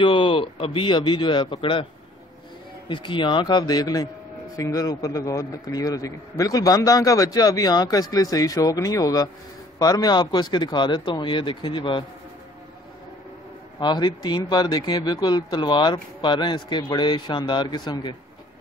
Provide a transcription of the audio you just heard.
जो अभी अभी जो है पकड़ा है, इसकी आंख आप देख लें, फिंगर ऊपर लगाओ क्लियर हो जाएगी। बिल्कुल बंद आंख का बच्चा, अभी आंख का इसके लिए सही शौक नहीं होगा, पर मैं आपको इसके दिखा देता हूँ। ये देखें जी, बार आखिरी तीन पर देखें, बिल्कुल तलवार पर हैं इसके, बड़े शानदार किस्म के।